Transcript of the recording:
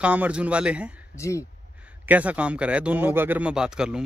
काम अर्जुन वाले हैं जी। कैसा काम करा है दोनों का, अगर मैं बात कर लूं?